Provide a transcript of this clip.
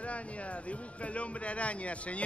Araña, dibuja el hombre araña, señor.